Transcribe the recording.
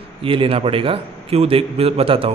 ये लेना पड़ेगा। क्यों देख बताता हूँ।